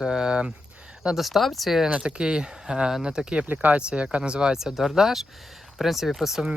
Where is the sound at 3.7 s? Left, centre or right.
Right.